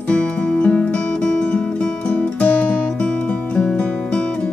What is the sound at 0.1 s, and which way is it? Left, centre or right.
Music, centre.